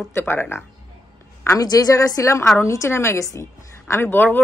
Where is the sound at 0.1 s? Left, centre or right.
Left.